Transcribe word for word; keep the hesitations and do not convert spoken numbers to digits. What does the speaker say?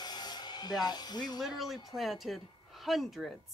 that we literally planted hundreds.